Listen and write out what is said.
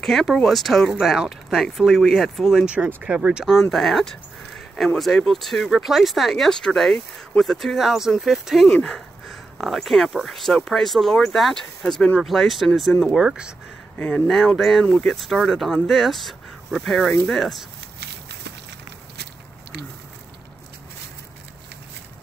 Camper was totaled out. Thankfully, we had full insurance coverage on that and was able to replace that yesterday with a 2015 camper. So praise the Lord, that has been replaced and is in the works. And now Dan will get started on this, repairing this.